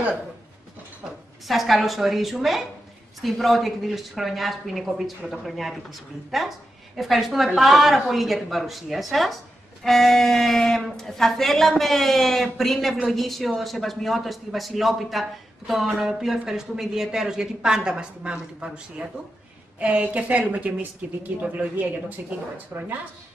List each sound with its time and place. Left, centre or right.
1.5 s a man's voice: centre
22.7 s a woman's voice: right